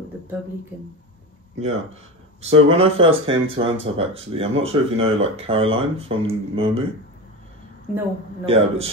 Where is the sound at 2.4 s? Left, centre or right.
Right.